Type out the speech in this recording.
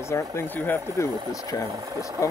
Those aren't things you have to do with this channel. Just come.